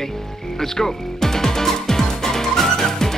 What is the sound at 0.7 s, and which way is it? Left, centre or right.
Music, centre.